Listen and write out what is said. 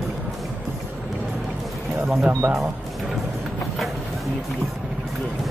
May babanggaan ba ako? Sige, sige. Sige.